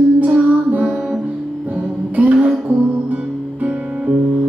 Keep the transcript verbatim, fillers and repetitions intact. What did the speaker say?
심장을 포개고.